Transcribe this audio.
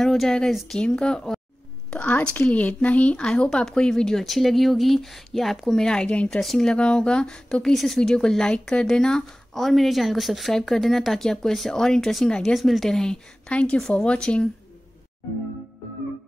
हो जाएगा इस गेम का। और तो आज के लिए इतना ही। I hope आपको ये वीडियो अच्छी लगी होगी या आपको मेरा आइडिया इंटरेस्टिंग लगा होगा। तो प्लीज़ इस वीडियो को लाइक कर देना और मेरे चैनल को सब्सक्राइब कर देना ताकि आपको ऐसे और इंटरेस्टिंग आइडियाज़ मिलते रहें। Thank you for watching.